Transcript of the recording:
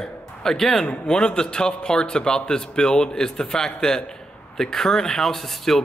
Again, one of the tough parts about this build is the fact that the current house is still